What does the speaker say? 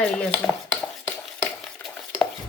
લેશું.